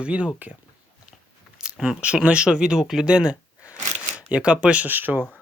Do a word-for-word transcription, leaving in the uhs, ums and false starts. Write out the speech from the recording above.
Відгуки. М, що- Знайшов відгук людини, яка пише, що